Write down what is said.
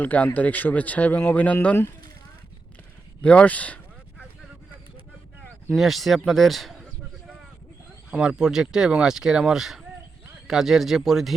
আন্তরিক শুভেচ্ছা এবং অভিনন্দন। ভিউয়ার্স, নিয়ে আসছি আপনাদের আমার প্রজেক্টে এবং আজকের আমার কাজের যে পরিধি।